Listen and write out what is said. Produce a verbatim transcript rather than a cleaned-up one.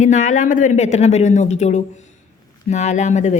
ഇനി നാലാമത് വരുമ്പോൾ എത്ര എണ്ണം വരുമെന്ന് നോക്കിക്കോളൂ. നാലാമത്.